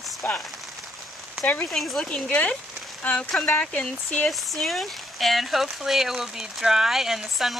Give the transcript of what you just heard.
Spot. So everything's looking good. Come back and see us soon, and hopefully it will be dry and the sun